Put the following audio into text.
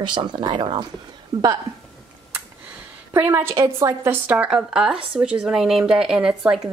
Or something, I don't know. But pretty much it's like the start of us, which is when I named it, and it's like